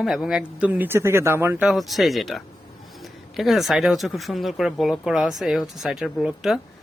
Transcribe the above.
এবং একদম নিচে থেকে দামানটা হচ্ছে এই যেটা, ঠিক আছে। সাইডে হচ্ছে খুব সুন্দর করে ব্লক করা আছে, এই হচ্ছে সাইডের ব্লকটা।